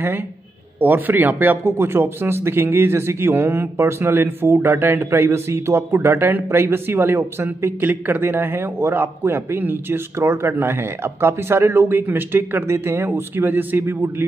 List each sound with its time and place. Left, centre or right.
0.7 s speech: right